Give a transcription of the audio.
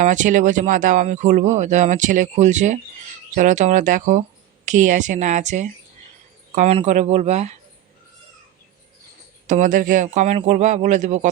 আমার ছেলে বলছে, মা দাও আমি খুলবো। তো আমার ছেলে খুলছে। চলো তোমরা দেখো কী আছে না আছে, কমেন্ট করে বলবা। তোমাদেরকে কমেন্ট করবা, বলে দেবো।